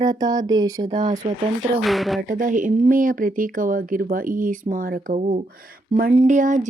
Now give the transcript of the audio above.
ಭಾರತ ದೇಶದ ಸ್ವತಂತ್ರ ಹೋರಾಟದ ಹೆಮ್ಮೆಯ ಪ್ರತೀಕವಾಗಿರುವ ಈ ಸ್ಮಾರಕವು ಮಂಡ್ಯ.